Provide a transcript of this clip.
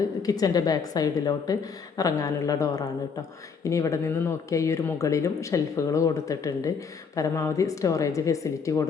കിച്ചന്റെ back സൈഡിലോട്ട് ഇറങ്ങാനുള്ള ഡോറാണ് കേട്ടോ. ഇനി ഇവിടെ നിന്ന് നോക്കിയാൽ ഈ ഒരു മുകളിലും ഷെൽഫുകൾ കൊടുത്തിട്ടുണ്ട്. പരമാവധി സ്റ്റോറേജ് ഫെസിലിറ്റി.